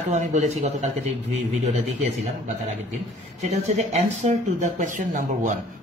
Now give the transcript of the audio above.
আমি বলেছি গতকালকে যে ভিডিওটা দেখিয়েছিলাম বা তার আগের দিন, সেটা হচ্ছে যে answer to the question number 1।